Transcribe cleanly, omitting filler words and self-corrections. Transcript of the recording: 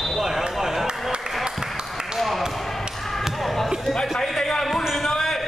喂，睇定啊，唔好亂啊喂！